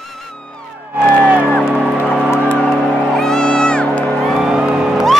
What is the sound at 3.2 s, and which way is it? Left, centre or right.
Music, centre.